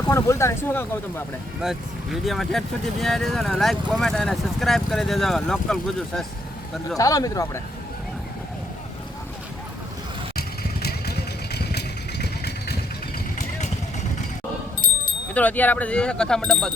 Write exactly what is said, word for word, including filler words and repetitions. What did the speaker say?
કોણ બોલતા નહીં. શું કહું ગૌતમ આપણે? બસ, વિડીયોમાં ઠેઠ સુધી બન્યા રહેજો ને લાઈક, કોમેન્ટ અને સબસ્ક્રાઇબ કરી દેજો. લોકલ ગુજુ સસ કરજો. ચાલો મિત્રો, આપણે મિત્રો અત્યારે આપણે જઈએ છીએ કથા મંડપ બાજુ.